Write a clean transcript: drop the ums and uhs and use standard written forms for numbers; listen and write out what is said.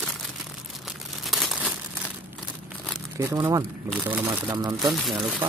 Oke teman-teman, bagi teman-teman yang sudah menonton, jangan lupa.